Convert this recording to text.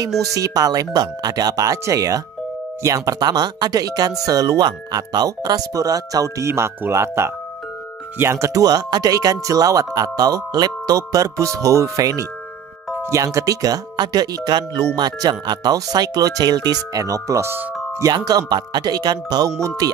Musi Palembang ada apa aja ya? Yang pertama ada ikan seluang atau Rasbora caudimaculata. Yang kedua ada ikan jelawat atau Leptobarbus hoveni. Yang ketiga ada ikan lumajang atau Cyclocheiltis enoplos. Yang keempat ada ikan baung munti.